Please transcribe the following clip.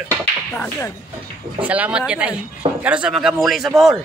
Tagad. Salamat kay tay. Kano sa magamuli sa Bohol?